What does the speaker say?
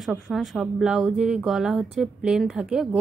সবসময় সব ব্লাউজেরই গলা হচ্ছে প্লেন থাকে।